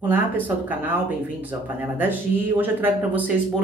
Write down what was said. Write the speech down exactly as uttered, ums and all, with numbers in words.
Olá pessoal do canal, bem-vindos ao Panela da Gi. Hoje eu trago para vocês bolo